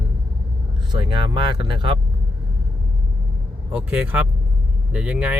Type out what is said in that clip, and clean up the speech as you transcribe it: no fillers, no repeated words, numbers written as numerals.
สวยงามมากกันนะครับ โอเคครับ เดี๋ยวยังไง